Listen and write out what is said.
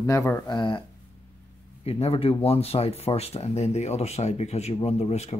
You'd never do one side first and then the other side, because you run the risk of